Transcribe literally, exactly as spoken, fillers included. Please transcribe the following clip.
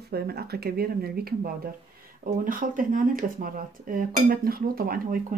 ملعقة كبيرة من ال baking powder، ونخلته هنا ثلاث مرات. كل ما تنخلوه طبعا هو يكون.